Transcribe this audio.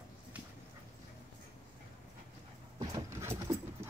(no speech)